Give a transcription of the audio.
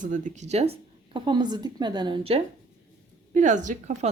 Da dikeceğiz. Kafamızı dikmeden önce birazcık kafanın